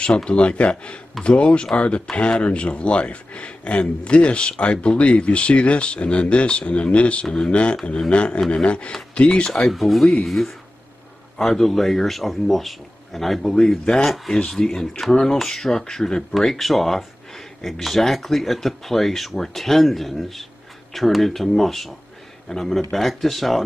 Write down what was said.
Something like that. Those are the patterns of life. And this, I believe, you see this, and then this, and then this, and then that, and then that, and then that. These, I believe, are the layers of muscle. And I believe that is the internal structure that breaks off exactly at the place where tendons turn into muscle. And I'm going to back this out.